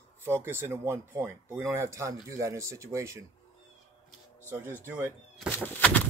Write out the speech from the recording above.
Focus into one point, but we don't have time to do that in this situation. So just do it.